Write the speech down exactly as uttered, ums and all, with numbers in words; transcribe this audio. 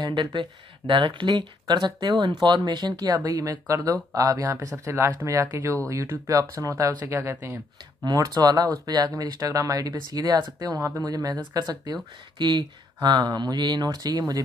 Handle पे directly कर सकते हो इन्फॉर्मेशन कि आप भाई मैं कर दो। आप यहाँ पे सबसे लास्ट में जाके जो यूट्यूब पे ऑप्शन होता है उसे क्या कहते हैं, मोड्स वाला, उस पर जाके मेरी इंस्टाग्राम आईडी पे सीधे आ सकते हो। वहाँ पे मुझे मैसेज कर सकते हो कि हाँ मुझे ये नोट्स चाहिए, मुझे।